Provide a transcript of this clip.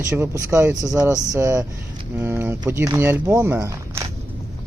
Чи випускаються зараз подібні альбоми?